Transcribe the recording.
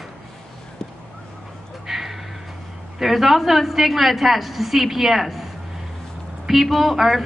There is also a stigma attached to CPS. People are